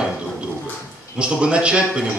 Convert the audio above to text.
Друг друга. Но чтобы начать понимать.